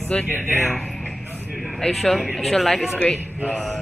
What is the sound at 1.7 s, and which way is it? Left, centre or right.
Speech, centre.